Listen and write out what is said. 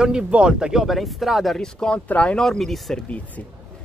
Ogni volta che opera in strada riscontra enormi disservizi.